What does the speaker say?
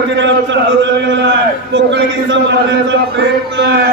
चालू झालेला आहे. मोकळगीचा मारण्याचा प्रयत्न आहे.